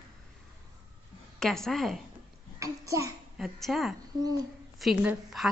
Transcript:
कैसा है? अच्छा। अच्छा। फिंगर।